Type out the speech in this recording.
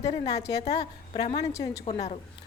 నా చేత ప్రమాణం చేయించుకున్నారు.